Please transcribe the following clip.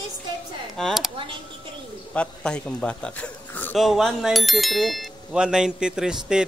Step, sir. Ha? 193. Patay kang bata. So, 193 step.